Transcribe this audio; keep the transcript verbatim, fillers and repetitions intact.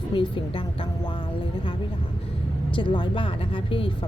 มีเสียงดังกังวานเลยนะคะพี่ขาเจ็ดร้อยบาทนะคะพี่.